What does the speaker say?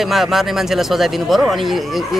मार्ने मान्छेलाई सजाय दिनु पर्यो। अनि।